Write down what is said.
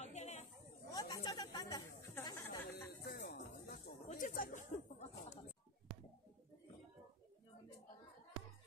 我打照张单的，我就这个。